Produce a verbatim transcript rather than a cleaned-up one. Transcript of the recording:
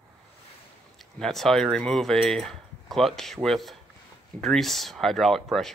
And that's how you remove a clutch with grease hydraulic pressure.